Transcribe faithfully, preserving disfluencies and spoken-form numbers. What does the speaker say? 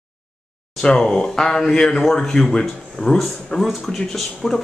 So I'm here in the water cube with Ruth. Ruth, could you just put up